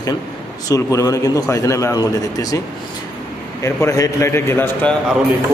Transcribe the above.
দেখেন চুল পরিমাণে কিন্তু ক্ষয় দেন, আমি আঙ্গুল দিয়ে দেখতেছি। এরপরে হেডলাইটের গ্লাসটা আরও নিখুঁত।